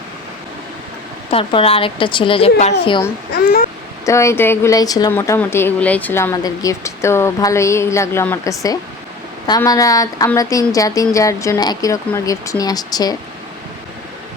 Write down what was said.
তারপর আরেকটা ছিল যে পারফিউম। তো এই তো এগুলাই ছিল মোটামুটি, এগুলাই ছিল আমাদের গিফট। তো ভালোই লাগলো আমার কাছে। তা আমরা তিন যার জন্য একই রকমের গিফট নিয়ে আসছে।